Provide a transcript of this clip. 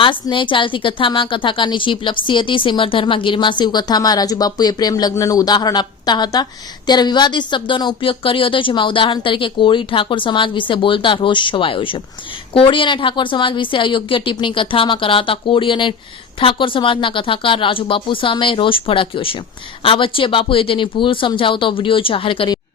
આસને ચાલતી કથામાં કથાકારની જીભ લપસી હતી. સિમરધરમાં ગીરમાં શિવ કથામાં રાજુબાપુએ પ્રેમ લગ્નનું ઉદાહરણ આપતા હતા ત્યારે વિવાદિત શબ્દોનો ઉપયોગ કર્યો હતો, જેમાં ઉદાહરણ તરીકે કોળી ઠાકોર સમાજ વિશે બોલતા રોષ છવાયો છે. કોળી અને ઠાકોર સમાજ વિશે અયોગ્ય ટિપ્પણી કથામાં કરાતા કોળી અને ઠાકોર સમાજના કથાકાર રાજુ બાપુ સામે રોષ ભડક્યો છે. આ વચ્ચે બાપુએ તેની ભૂલ સમજાવતો વિડીયો જાહેર કરી.